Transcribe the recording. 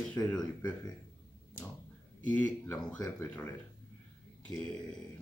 Sello de YPF, ¿no? Y la mujer petrolera, que